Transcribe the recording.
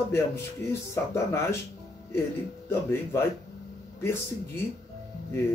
Sabemos que Satanás, ele também vai perseguir.